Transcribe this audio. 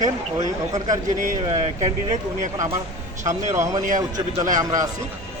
ওই ওখানকার যিনি ক্যান্ডিডেট উনি এখন আমার সামনে রহমানিয়া উচ্চ বিদ্যালয়ে আমরা আছি।